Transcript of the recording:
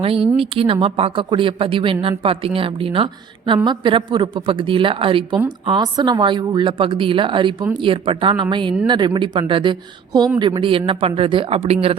இன்றைக்கி நம்ம பார்க்கக்கூடிய பதிவு என்னன்னு பார்த்தீங்க அப்படின்னா, நம்ம பிறப்புறுப்பு பகுதியில் அரிப்பும் ஆசன வாயு உள்ள பகுதியில் அரிப்பும் ஏற்பட்டால் நம்ம என்ன ரெமெடி பண்ணுறது, ஹோம் ரெமெடி என்ன பண்ணுறது அப்படிங்கிறத.